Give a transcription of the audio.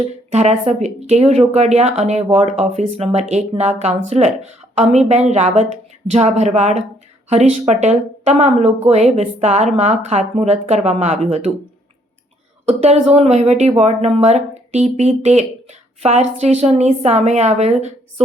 ધારાસભ્ય કેયુર રોકડિયા અને ward office number 1ના councillor Amiben Rawat, Jha ભરવાડ, હરીશ પટેલ તમામ લોકોએ વિસ્તારમાં ખાતમુહૂર્ત કરવામાં આવ્યું હતું. ઉત્તર ઝોન વહીવટી ward number TP 13 fire સ્ટેશનની સામે આવેલ.